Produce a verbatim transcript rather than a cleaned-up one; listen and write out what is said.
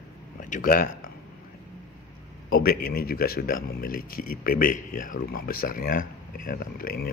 Nah, juga objek ini juga sudah memiliki I P B ya, rumah besarnya ya, tampil ini.